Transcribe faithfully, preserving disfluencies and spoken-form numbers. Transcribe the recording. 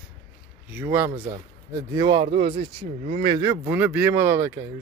Yuvamiz ham. E, devorni o'zi hech kim yuvmaydi-yu, buni bemalol ekan.